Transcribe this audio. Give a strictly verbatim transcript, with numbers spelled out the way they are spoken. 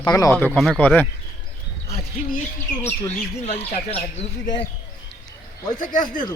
পাগলা অত কমে করে। আজকে নিয়ে কি করবো, চল্লিশ দিন বাকি চাচা রাখবে কি দেখ, পয়সা ক্যাশ দিয়ে দেবো।